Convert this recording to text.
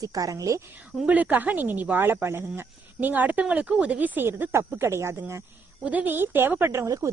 ராசிக்காரங்களே, உங்களுக்காக நீங்க வாழ பழகுங்க. நீங்க அடுத்தவங்களுக்கு உதவி செய்யறது தப்பு கிடையாதுங்க. உதவி தேவைப்படுறவங்களுக்கு.